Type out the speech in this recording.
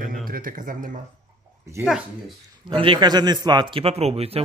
Внутрі, ти казав, нема. Есть, есть. Андрій каже, не сладкий, попробуйте.